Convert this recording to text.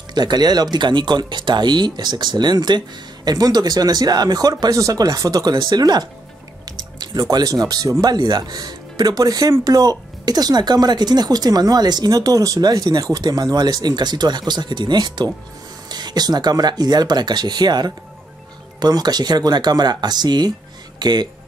La calidad de la óptica Nikon está ahí, es excelente. El punto que se van a decir, ah, mejor para eso saco las fotos con el celular, lo cual es una opción válida. Pero por ejemplo, esta es una cámara que tiene ajustes manuales y no todos los celulares tienen ajustes manuales en casi todas las cosas que tiene esto. Es una cámara ideal para callejear. Podemos callejear con una cámara así, que